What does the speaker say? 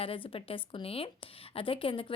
Carriage పెట్టేసుకుని అదే కిందకి.